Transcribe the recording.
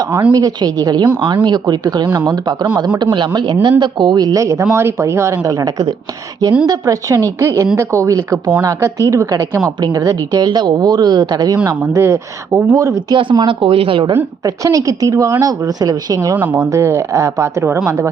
ஆன்மீக செய்திகளையும் ஆன்மீக குறிப்புகளையும் நம்ம வந்து பார்க்குறோம். அது மட்டும் இல்லாமல் எந்தெந்த கோவிலில் எதை மாதிரி பரிகாரங்கள் நடக்குது, எந்த பிரச்சனைக்கு எந்த கோவிலுக்கு போனாக்கா தீர்வு கிடைக்கும் அப்படிங்கிறத டீட்டெயில்டாக ஒவ்வொரு தடவையும் நம்ம வந்து ஒவ்வொரு வித்தியாசமான கோவில்களுடன் பிரச்சனைக்கு தீர்வான ஒரு சில விஷயங்களும் நம்ம வந்து பார்த்துட்டு வரோம். அந்த.